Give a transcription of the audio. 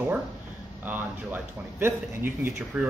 Store on July 25th, and you can get your pre-order.